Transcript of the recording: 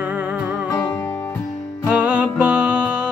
Above.